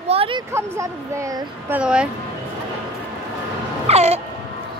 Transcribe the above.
Water comes out of there, by the way.